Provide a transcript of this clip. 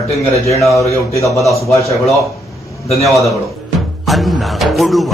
ಕಟ್ಟಿನಗೆರೆ ಜಯಣ್ಣ ಅವರಿಗೆ ಹುಟ್ಟಿದಹಬ್ಬದ ಶುಭಾಶಯಗಳು, ಧನ್ಯವಾದಗಳು. ಅನ್ನ ಕೊಡುವ.